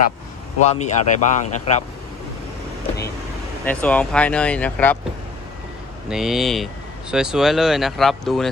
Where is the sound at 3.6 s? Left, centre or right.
Centre.